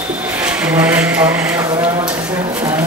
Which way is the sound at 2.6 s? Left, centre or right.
Centre.